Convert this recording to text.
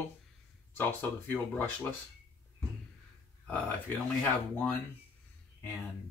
It's also the Fuel brushless. If you only have one and